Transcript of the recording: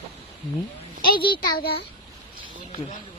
এই যে তালগা।